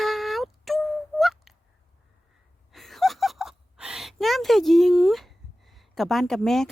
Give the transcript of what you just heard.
าวจั๊วะ งามแท้หญิง กลับบ้านกับแม่